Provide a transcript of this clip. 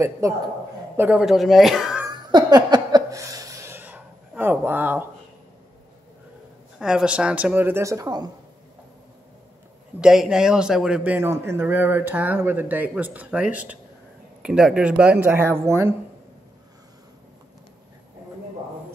Look over Georgia May. Oh, wow. I have a sign similar to this at home. Date nails that would have been on in the railroad tie where the date was placed. Conductor's buttons, I have one. And remember, all